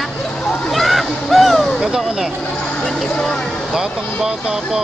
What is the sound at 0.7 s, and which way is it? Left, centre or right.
Music, centre.